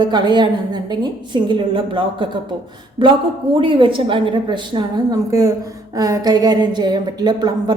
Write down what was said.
കളയുകയാണെന്നുണ്ടെങ്കിൽ സിങ്കിലുള്ള ബ്ലോക്കൊക്കെ പോകും. ബ്ലോക്ക് കൂടി വെച്ച ഭയങ്കര പ്രശ്നമാണ്, നമുക്ക് കൈകാര്യം ചെയ്യാൻ പറ്റില്ല. പ്ലംബർ.